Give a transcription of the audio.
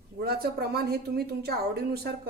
गुळाचं प्रमाण हे तुम्ही तुमच्या आवडीनुसार.